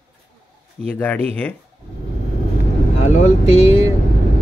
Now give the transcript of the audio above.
ये गाड़ी है। हालोल ती।